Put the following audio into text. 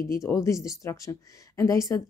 did, all this destruction. And I said,